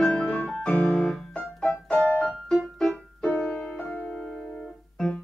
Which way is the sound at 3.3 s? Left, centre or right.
Left.